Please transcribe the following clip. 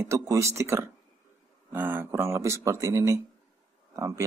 Itu kuis stiker. Nah, kurang lebih seperti ini nih.